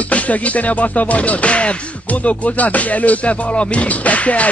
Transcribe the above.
Tud segíteni a basza vagy a dem. Gondolkozzál, mielőtt te valamit teszel.